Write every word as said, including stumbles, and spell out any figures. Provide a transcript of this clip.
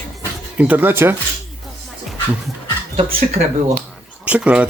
W internecie? To przykre było. Przykro, ale.